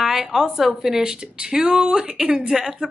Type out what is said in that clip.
I also finished two in-depth